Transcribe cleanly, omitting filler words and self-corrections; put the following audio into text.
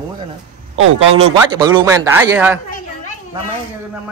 Ồ, con lươn quá trời bự luôn mấy anh, đã vậy hả?